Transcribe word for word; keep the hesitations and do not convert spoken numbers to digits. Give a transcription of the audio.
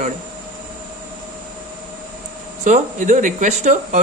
ನೋಡಿ. ಸೊ ಇದು ರಿಕ್ವೆಸ್ಟ್.